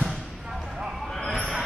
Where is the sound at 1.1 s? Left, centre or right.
Centre.